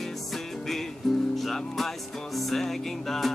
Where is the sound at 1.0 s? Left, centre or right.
Centre.